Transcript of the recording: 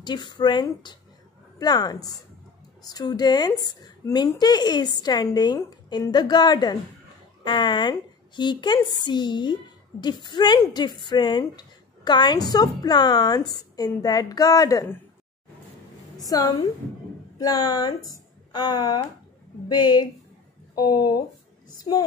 Different plants. Students, Minty is standing in the garden and he can see different, different kinds of plants in that garden. Some plants are big or small.